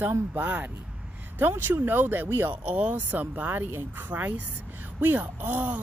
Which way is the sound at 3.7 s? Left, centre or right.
Right.